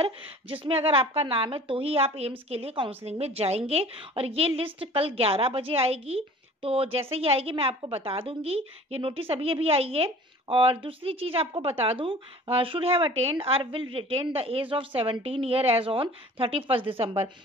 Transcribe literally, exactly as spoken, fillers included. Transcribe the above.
जिसमें अगर आपका नाम है तो ही आप एम्स के लिए काउंसलिंग में जाएंगे। और ये लिस्ट कल ग्यारह बजे आएगी, तो जैसे ही आएगी मैं आपको बता दूंगी। ये नोटिस अभी अभी आई है। और दूसरी चीज़ आपको बता दूं, should have attained or will attain the age of seventeen year as on thirty first December.